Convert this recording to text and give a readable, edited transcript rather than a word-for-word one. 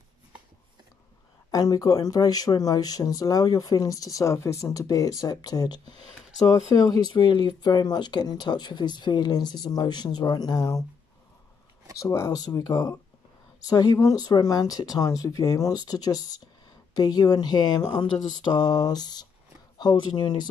And we've got embrace your emotions, allow your feelings to surface and to be accepted. So I feel he's really very much getting in touch with his feelings, his emotions right now. So what else have we got? So he wants romantic times with you. He wants to just be you and him under the stars, holding you in his